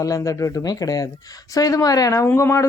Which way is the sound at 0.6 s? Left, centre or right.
Left.